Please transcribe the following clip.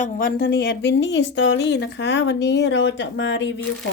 วันธนีแอดวินนี่สตอรี่นะคะ วันนี้เราจะมารีวิวของ